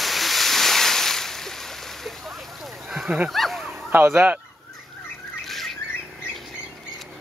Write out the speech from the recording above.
How was that?